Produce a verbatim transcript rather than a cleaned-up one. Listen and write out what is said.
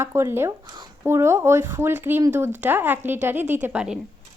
করলেও পুরো ওই ফুল ক্রিম দুধটা এক লিটারই দিতে পারেন।